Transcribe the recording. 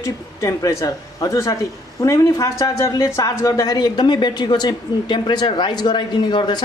Temperature. हजुर साथी, कुनै पनि फास्ट चार्जरले चार्ज गर्दाखेरि एकदमै ब्याट्रीको चाहिँ टेम्परेचर राइज गराइदिने गर्दछ।